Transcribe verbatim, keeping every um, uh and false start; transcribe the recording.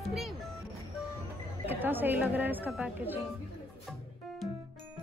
कितना सही लग रहा है इसका पैकेजिंग।